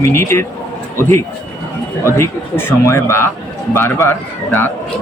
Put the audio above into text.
মিনিটের অধিক অধিক সময় বা বারবার দাঁত।